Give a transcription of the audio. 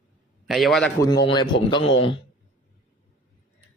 นะอย่าว่าแต่คุณงงเลยผมก็งง